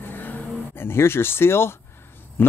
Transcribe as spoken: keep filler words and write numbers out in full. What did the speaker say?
And here's your seal.